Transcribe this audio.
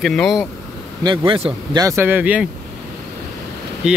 Que no es hueso, ya se ve bien. Y